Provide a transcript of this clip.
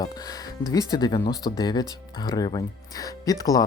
299 гривень. Підклад.